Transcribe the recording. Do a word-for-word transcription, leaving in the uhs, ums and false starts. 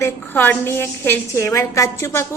খড় নিয়ে খেলছে। এবার কাচ্চু পাকু।